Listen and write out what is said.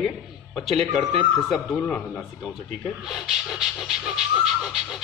और चलिए करते हैं फिर सब दोनों नासिकाओं से, ठीक है।